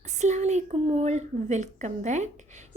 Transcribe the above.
അസ്സലാമു അലൈക്കും all, welcome back.